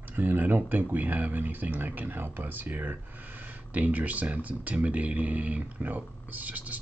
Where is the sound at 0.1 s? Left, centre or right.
Right.